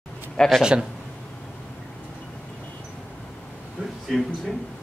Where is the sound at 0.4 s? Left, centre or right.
Centre.